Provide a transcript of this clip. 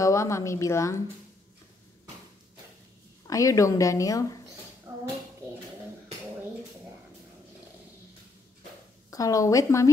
Bawah Mami bilang. Ayo dong, Daniel. Oke, wait. Kalau wait, Mami.